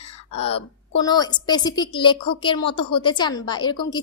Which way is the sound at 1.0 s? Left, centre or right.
Centre.